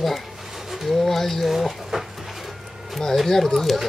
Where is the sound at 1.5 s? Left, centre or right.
Centre.